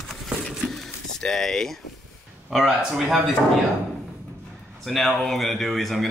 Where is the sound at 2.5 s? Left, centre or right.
Centre.